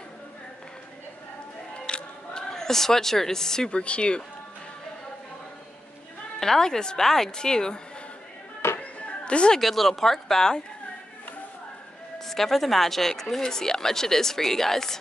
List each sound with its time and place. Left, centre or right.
1.9 s a sound: left
3.8 s speech: left
6.4 s speech: centre
8.6 s music: left
9.0 s music: left
9.6 s speech: centre
12.3 s speech: centre